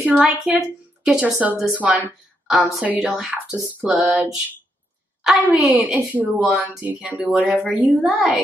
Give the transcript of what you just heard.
If you like it, get yourself this one, so you don't have to splurge. I mean, if you want, you can do whatever you like.